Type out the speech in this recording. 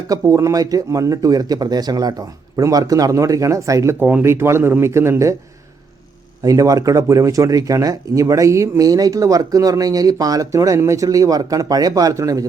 ഒക്കെ പൂർണ്ണമായിട്ട് മണ്ണിട്ട് ഉയർത്തിയ പ്രദേശങ്ങളാട്ടോ. ഇപ്പോഴും വർക്ക് നടന്നുകൊണ്ടിരിക്കുകയാണ്. സൈഡിൽ കോൺക്രീറ്റ് വാൾ നിർമ്മിക്കുന്നുണ്ട്. അതിന്റെ വർക്കുടെ പുരോഗമിച്ചുകൊണ്ടിരിക്കുകയാണ്. ഇനി ഇവിടെ ഈ മെയിനായിട്ടുള്ള വർക്ക് എന്ന് പറഞ്ഞു കഴിഞ്ഞാൽ ഈ പാലത്തിനോട് അനുബന്ധിച്ചുള്ള ഈ വർക്കാണ്, പഴയ പാലത്തിനോട് അനുബന്ധിച്ച്.